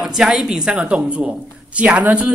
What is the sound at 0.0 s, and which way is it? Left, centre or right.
Speech, centre.